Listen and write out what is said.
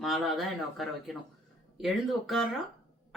மாலா தான் என்னை உட்கார வைக்கணும். எழுந்து உட்கார்றா.